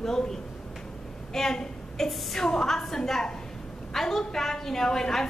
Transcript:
Will be. And it's so awesome that I look back, you know, and I've